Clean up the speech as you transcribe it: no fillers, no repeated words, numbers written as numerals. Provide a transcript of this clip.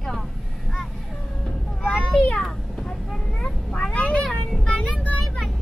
வண்டியா? பழைய.